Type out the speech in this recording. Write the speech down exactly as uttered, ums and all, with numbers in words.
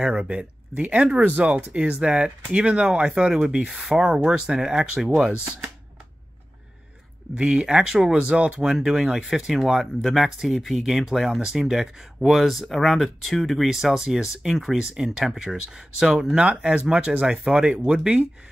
Air a bit. The end result is that even though I thought it would be far worse than it actually was, the actual result when doing like fifteen watt, the max T D P gameplay on the Steam Deck was around a two degrees Celsius increase in temperatures. So not as much as I thought it would be.